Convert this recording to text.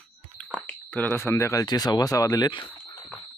तर आता संध्याकाळचे 6:15 वाजलेत.